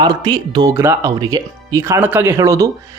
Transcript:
ಆರ್ತಿ ದೋಗ್ರಾ ಅವರಿಗೆ. ಈ ಕಾರಣಕ್ಕಾಗಿ ಹೇಳೋದು,